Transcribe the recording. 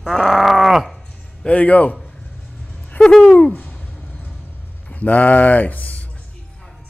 Ah, there you go. Woohoo! Nice.